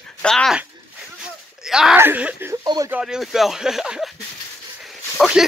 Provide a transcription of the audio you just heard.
Ah! Ah! Oh my god, I nearly fell. Okay.